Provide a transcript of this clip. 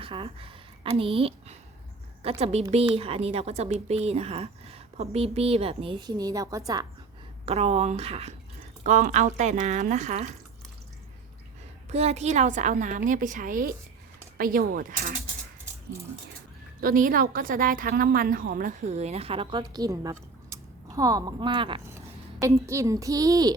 นะคะ อันนี้ ก็จะบี้บี้ค่ะ อันนี้เราก็จะบี้บี้นะคะ พอบี้บี้แบบนี้ทีนี้เราก็จะ กรองค่ะ กรองเอาแต่น้ำนะคะ เพื่อที่เราจะเอาน้ำเนี่ยไปใช้ ประโยชน์ค่ะ ตัวนี้เราก็จะได้ทั้งน้ำมันหอมระเหยนะคะ แล้วก็กลิ่นแบบ หอมมากๆอ่ะ เป็นกลิ่นที่